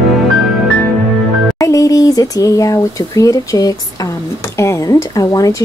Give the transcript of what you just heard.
Hi ladies, it's Yeya with Two Creative Chicks, and I wanted to